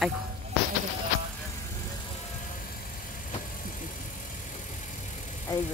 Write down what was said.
아이고. 아이고.